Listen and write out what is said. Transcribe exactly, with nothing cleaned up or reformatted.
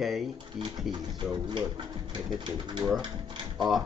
K E T. So look, pay attention. R, A.